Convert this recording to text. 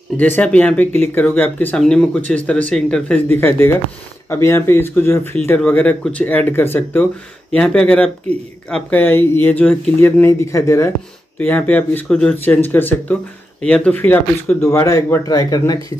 जैसे आप यहाँ पे क्लिक करोगे आपके सामने में कुछ इस तरह से इंटरफेस दिखाई देगा। अब यहाँ पे इसको जो है फिल्टर वगैरह कुछ ऐड कर सकते हो। यहाँ पे अगर आपका ये जो है क्लियर नहीं दिखाई दे रहा है तो यहाँ पे आप इसको जो चेंज कर सकते हो, या तो फिर आप इसको दोबारा एक बार ट्राई करना।